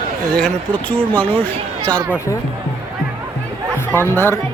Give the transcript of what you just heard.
যেখানে প্রচুর মানুষ চারপাশে। সন্ধ্যার।